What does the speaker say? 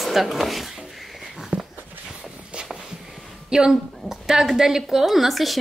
И он так далеко у нас еще.